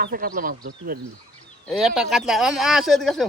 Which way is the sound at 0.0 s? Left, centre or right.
Right.